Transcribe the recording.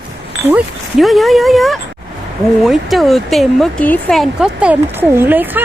อุ้ยเยอะเยอะเยอะเยอะโอ้ยเจอเต็มเมื่อกี้แฟนก็เต็มถุงเลยค่ะ